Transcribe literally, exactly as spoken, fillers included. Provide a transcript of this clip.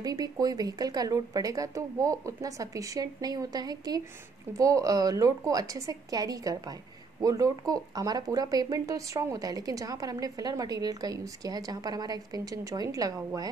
भी कोई व्हीकल का लोड पड़ेगा तो वो उतना सफिशिएंट नहीं होता है कि वो लोड को अच्छे से कैरी कर पाए। वो लोड को, हमारा पूरा पेवमेंट तो स्ट्रांग होता है, लेकिन जहाँ पर हमने फिलर मटेरियल का यूज़ किया है, जहाँ पर हमारा एक्सपेंशन जॉइंट लगा हुआ है।